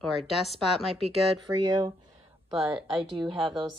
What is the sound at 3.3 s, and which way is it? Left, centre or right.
Speech, centre.